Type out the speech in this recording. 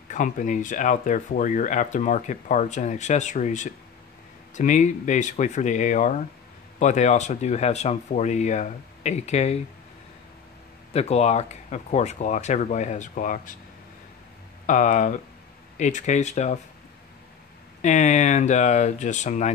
Companies out there for your aftermarket parts and accessories. To me, basically for the AR, but they also do have some for the AK, the Glock, of course Glocks, everybody has Glocks, HK stuff, and just some